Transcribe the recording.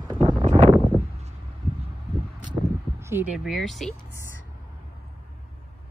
Heated rear seats.